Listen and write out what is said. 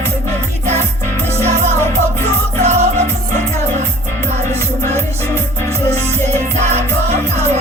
Piwnica myślała o chłopcu, co go tu spotkała. Marysiu, Marysiu, czyś się zakochała?